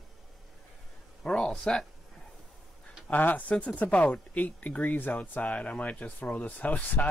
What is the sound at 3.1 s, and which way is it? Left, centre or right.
Speech, left.